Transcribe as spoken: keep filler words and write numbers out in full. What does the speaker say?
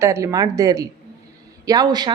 ಇರಲಿ, ಮಾಡದೇ ಇರಲಿ, ಯಾವ.